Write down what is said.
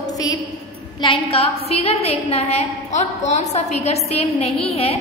Fifth line का figure देखना है और कौन सा फिगर सेम नहीं है।